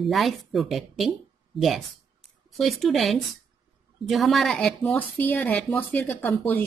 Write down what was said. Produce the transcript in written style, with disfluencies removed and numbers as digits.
Life protecting gas. So students, जो हमारा atmosphere है, एटमॉस्फेयर का कंपोजिशन।